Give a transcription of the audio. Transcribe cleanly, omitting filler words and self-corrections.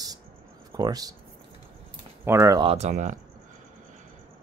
Of course. What are the odds on that?